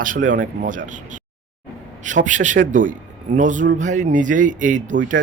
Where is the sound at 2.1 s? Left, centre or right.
Right.